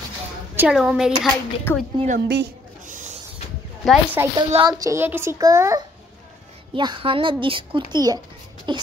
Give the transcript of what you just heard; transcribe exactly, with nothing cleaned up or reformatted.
चलो मेरी हाइट देखो इतनी लंबी। Guys cycle vlog चाहिए किसी को? यहाँ ना स्कूटी है।